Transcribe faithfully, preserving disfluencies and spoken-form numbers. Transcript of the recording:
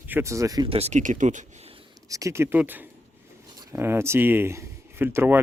Що це за фільтр? Скільки тут, скільки тут е, цієї фільтрувальної.